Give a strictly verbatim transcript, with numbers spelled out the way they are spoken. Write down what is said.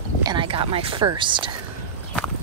And I got my first.